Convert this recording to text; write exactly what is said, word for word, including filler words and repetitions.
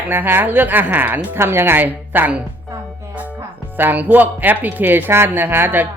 นะคะ เรื่องอาหารทำยังไงสั่ง สั่ง Grab ค่ะ สั่งพวกแอปพลิเคชันนะคะ จะ